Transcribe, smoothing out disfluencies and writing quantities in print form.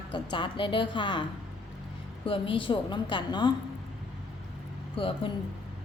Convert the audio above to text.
ก็จัดเลยเด้อค่ะ เพื่อมีโชคนำกันเนาะ เพื่อเพิ่น